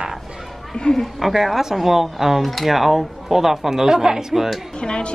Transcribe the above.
Okay, awesome. Well, yeah, I'll hold off on those ones, but... Can I